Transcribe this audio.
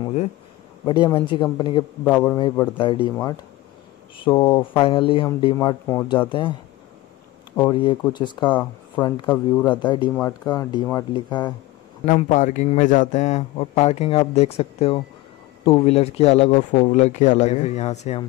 मुझे, बट ये MNC company के बराबर में ही पड़ता है D mart. So finally हम डी मार्ट पहुंच जाते हैं और ये कुछ इसका फ्रंट का व्यू रहता है डी मार्ट का। डी मार्ट लिखा है। हम पार्किंग में जाते हैं और पार्किंग आप देख सकते हो, टू व्हीलर की अलग और फोर व्हीलर की अलग है। फिर यहाँ से हम।